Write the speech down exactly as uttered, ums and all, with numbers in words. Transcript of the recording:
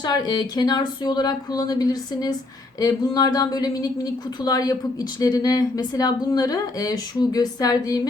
E, kenar suyu olarak kullanabilirsiniz. E, bunlardan böyle minik minik kutular yapıp içlerine mesela bunları e, şu gösterdiğimi.